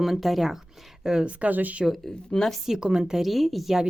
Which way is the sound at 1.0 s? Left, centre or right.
Centre.